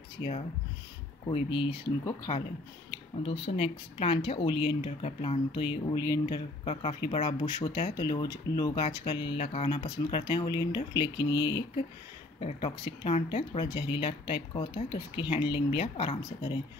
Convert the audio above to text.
या कोई भी इनको खा लें। और दोस्तों नेक्स्ट प्लांट है ओलियंडर का प्लांट। तो ये ओलियंडर का काफ़ी बड़ा बुश होता है, तो लोग आजकल लगाना पसंद करते हैं ओलियंडर, लेकिन ये एक टॉक्सिक प्लांट है, थोड़ा जहरीला टाइप का होता है, तो इसकी हैंडलिंग भी आप आराम से करें।